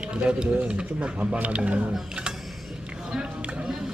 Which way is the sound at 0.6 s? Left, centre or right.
Right.